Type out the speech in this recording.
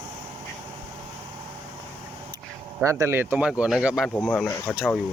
ร้านเตเลตตรงบ้านกวดนั้นก็บ้านผมครับนะเขาเช่าอยู่